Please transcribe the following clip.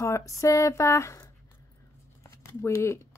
Server. We